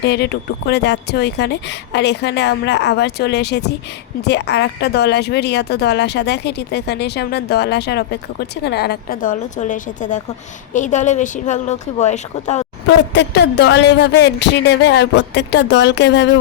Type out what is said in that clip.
হেঁটে টুকটুক করে যাচ্ছে ওইখানে। আর এখানে আমরা আবার চলে এসেছি যে আর একটা দল আসবে। রিয়া তো দল আসা দেখেনি, তো এখানে এসে আমরা দল আসার অপেক্ষা করছি। এখানে আর একটা দলও চলে এসেছে। দেখো, এই দলে বেশিরভাগ লোকই বয়স্ক, তাও প্রত্যেকটা দল এভাবে এন্ট্রি নেবে আর প্রত্যেকটা দলকে এভাবে।